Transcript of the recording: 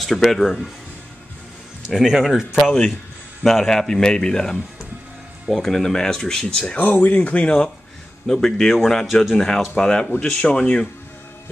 Master bedroom. And the owner's probably not happy maybe that I'm walking in the master. She'd say, oh, we didn't clean up. No big deal. We're not judging the house by that. We're just showing you.